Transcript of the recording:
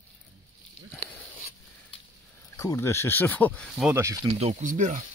Kurde, jeszcze woda się w tym dołku zbiera.